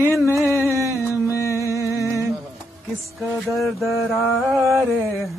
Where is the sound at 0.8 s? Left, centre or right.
Left.